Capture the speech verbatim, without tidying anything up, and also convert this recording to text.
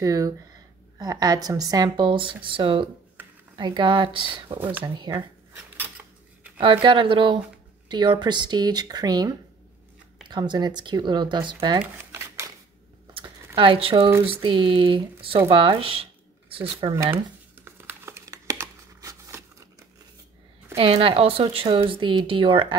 To uh, add some samples. So I got, what was in here? Oh, I've got a little Dior Prestige cream. Comes in its cute little dust bag. I chose the Sauvage. This is for men. And I also chose the Dior